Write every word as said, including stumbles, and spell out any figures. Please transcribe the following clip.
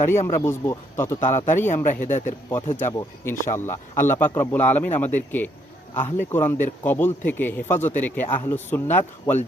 আমরা বুঝবো, তত তাড়াতাড়ি আমরা হেদায়েতের পথে যাব ইনশাআল্লাহ। আল্লাহ পাক রব্বুল আলামিন আমাদেরকে আহলে কোরআনদের কবল থেকে হেফাজতে রেখে আহলুস সুন্নাত ওয়াল।